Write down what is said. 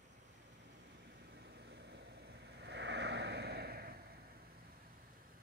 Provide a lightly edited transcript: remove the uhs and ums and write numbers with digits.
(no speech)